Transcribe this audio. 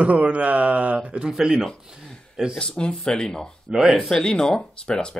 Un felino. Es un felino. Lo es. Un felino. Espera, espera.